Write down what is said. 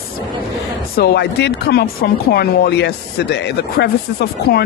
So I did come up from Cornwall yesterday. The crevices of Cornwall.